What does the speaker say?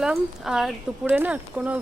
আর দুপুরে না কোনো।